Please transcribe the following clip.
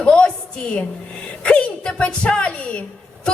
Гості, киньте печалі.